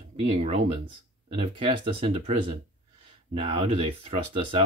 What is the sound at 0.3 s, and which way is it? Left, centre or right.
Speech, right.